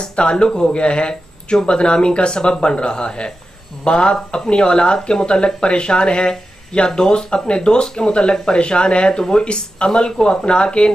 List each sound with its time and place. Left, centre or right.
0.1 s speech: left